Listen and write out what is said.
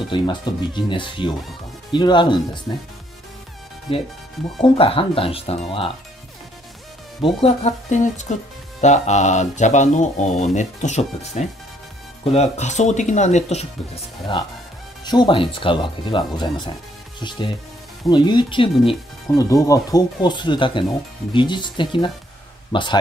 と言いますとビジネス用とか、いろいろあるんですね。で、僕今回判断したのは、僕が勝手に作った Java のネットショップですね。これは仮想的なネットショップですから、商売に使うわけではございません。そして、この YouTube にこの動画を投稿するだけの技術的な、サ